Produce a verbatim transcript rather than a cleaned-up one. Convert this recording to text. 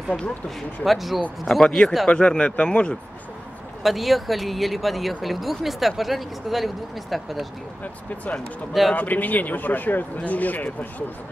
Поджог там получается? Поджог. В двух А подъехать местах. Пожарная там может? Подъехали, еле подъехали. В двух местах. Пожарники сказали, в двух местах подожгли. Это специально, чтобы Да. обременение убрать. Расчищают место.